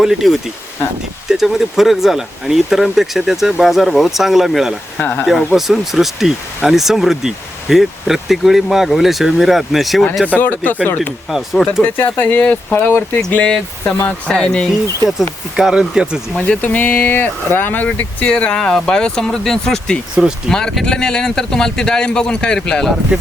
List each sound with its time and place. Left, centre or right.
0.0 s speech: centre
4.9 s speech: left
5.2 s speech: centre
10.2 s speech: left
11.3 s speech: centre
11.8 s speech: left
13.3 s speech: centre
15.5 s speech: centre
16.6 s speech: left